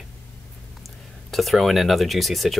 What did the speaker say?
To throw in another juicy situation.